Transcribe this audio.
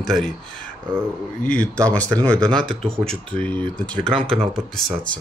И там остальное донаты, кто хочет, и на телеграм-канал подписаться.